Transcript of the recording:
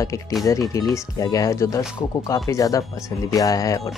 एक टीजर ही रिलीज किया गया है जो दर्शकों को काफ़ी ज़्यादा पसंद भी आया है। और